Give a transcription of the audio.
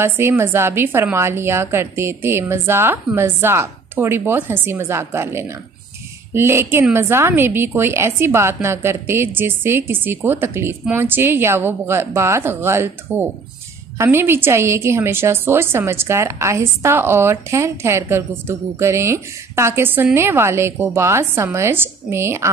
से मज़ा भी फरमा लिया करते थे। मज़ा मज़ाक, थोड़ी बहुत हंसी मजाक कर लेना, लेकिन मज़ा में भी कोई ऐसी बात ना करते जिससे किसी को तकलीफ़ पहुंचे या वो बात गलत हो। हमें भी चाहिए कि हमेशा सोच समझकर आहिस्ता और ठहर ठहर कर गुफ्तगू करें ताकि सुनने वाले को बात समझ में।